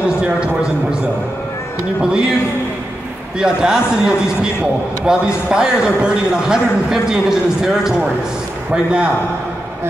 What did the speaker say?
Territories in Brazil. Can you believe the audacity of these people while these fires are burning in 150 indigenous territories right now?